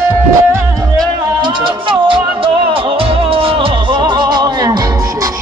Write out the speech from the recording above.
I know, I know.